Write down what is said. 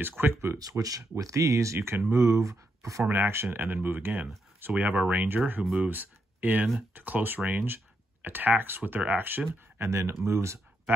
Quick Boots, which with these you can move, perform an action, and then move again. So we have our ranger who moves in to close range, attacks with their action, and then moves